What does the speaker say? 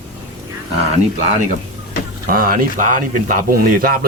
นี่ปลานี่ครับ นี่ปลานี่เป็นปลาพงเลสาบเลย